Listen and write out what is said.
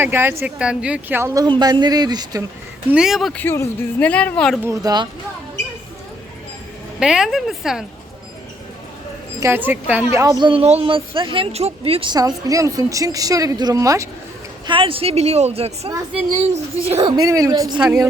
Gerçekten diyor ki Allah'ım ben nereye düştüm? Neye bakıyoruz biz? Neler var burada? Beğendin mi sen? Gerçekten bir ablanın olması hem çok büyük şans, biliyor musun? Çünkü şöyle bir durum var. Her şeyi biliyor olacaksın. Ben senin elini tutacağım. Benim elimi tut sen.